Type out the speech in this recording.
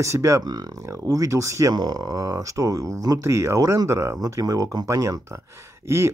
Себя увидел схему, что внутри Аурендера, внутри моего компонента, и